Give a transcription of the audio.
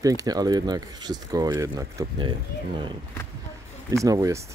Pięknie, ale jednak wszystko jednak topnieje. No i znowu jest.